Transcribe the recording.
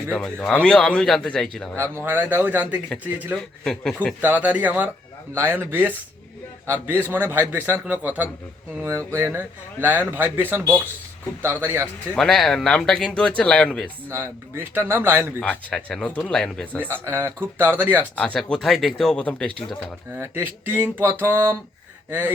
একদম একদম, আমিও জানতে চাইছিলাম। আর মহারাজ দাও জানতে চেয়েছিল। খুব তাড়াতাড়ি আমার লায়ন বেস, আর বেস মানে ভাইব্রেশন, কোনো কথা না, lion vibration box খুব তাড়াতাড়ি আসছে। মানে নামটা কিন্তু হচ্ছে লায়ন বেস। না, বেসটার নাম লায়ন বেস। আচ্ছা আচ্ছা, নতুন লায়ন বেস। খুব তাড়াতাড়ি আসছে। আচ্ছা, কোথায় দেখতে পাবো প্রথম টেস্টিংটা তাহলে? টেস্টিং প্রথম।